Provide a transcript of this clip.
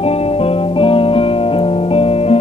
(no speech)